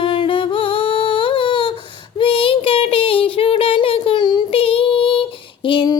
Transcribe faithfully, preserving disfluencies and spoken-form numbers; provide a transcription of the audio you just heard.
వెంకటేశుడనుకుంటి.